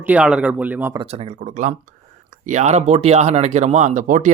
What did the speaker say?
போட்டியாளர்கள் மூலியமாக பிரச்சனைகள் கொடுக்கலாம். யாரை போட்டியாக நினைக்கிறோமோ அந்த போட்டி.